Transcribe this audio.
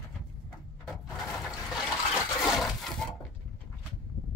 (no speech)